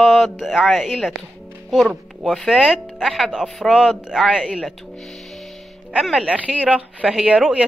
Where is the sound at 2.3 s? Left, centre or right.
Centre.